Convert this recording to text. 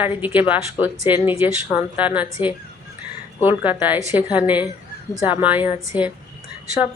চারিদিকে বাস করছেন, নিজের সন্তান আছে কলকাতায়, সেখানে জামাই আছে, সব।